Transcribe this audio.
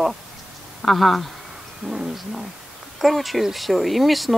Ага. Ну, не знаю. Короче, все. И мясное.